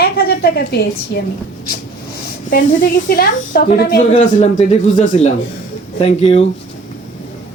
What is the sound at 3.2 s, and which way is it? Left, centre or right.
A woman's voice, left.